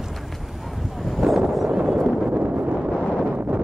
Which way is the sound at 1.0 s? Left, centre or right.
Centre.